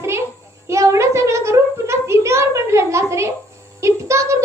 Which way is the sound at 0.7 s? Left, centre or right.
Right.